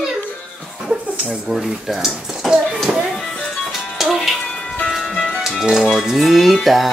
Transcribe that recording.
Gordita. Gordita.